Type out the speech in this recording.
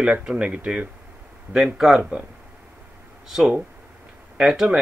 electronegative than carbon. So, atom